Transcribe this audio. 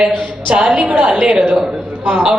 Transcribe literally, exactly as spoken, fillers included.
Charlie ಕೂಡ ಅಲ್ಲೇ ಇರೋದು. ಹಾ. ಅವ್ರು.